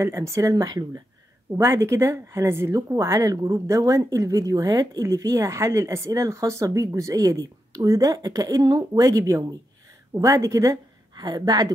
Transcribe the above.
الأمثلة المحلولة. وبعد كده هنزل لكم على الجروب دون الفيديوهات اللي فيها حل الأسئلة الخاصة بالجزئية دي، وده كأنه واجب يومي. وبعد كده بعد.